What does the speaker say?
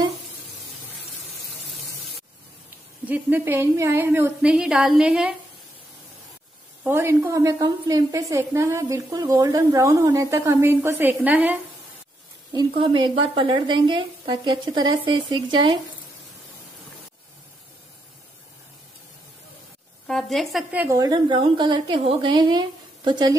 जितने पैन में आए हमें उतने ही डालने हैं और इनको हमें कम फ्लेम पे सेकना है। बिल्कुल गोल्डन ब्राउन होने तक हमें इनको सेकना है। इनको हम एक बार पलट देंगे ताकि अच्छी तरह से सिक जाए। आप देख सकते हैं golden brown colour के हो गए हैं। तो चलिए।